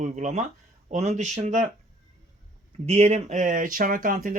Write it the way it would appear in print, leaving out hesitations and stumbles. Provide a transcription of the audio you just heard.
Uygulama. Onun dışında diyelim çanak antende.